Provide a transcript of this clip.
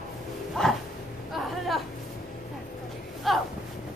Oh, no. Oh.